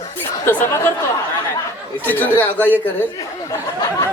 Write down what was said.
तसं का करतो हा? ती चुंदरी अगा ये करेल.